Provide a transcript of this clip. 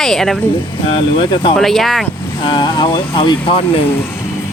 อันนั้นมัน หรือว่าจะต่อ คนละอย่าง เอาอีกท่อนหนึ่ง